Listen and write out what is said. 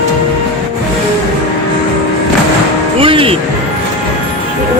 อุ้ย